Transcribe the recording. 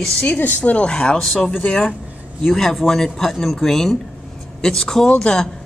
You see this little house over there? You have one at Putnam Green. It's called a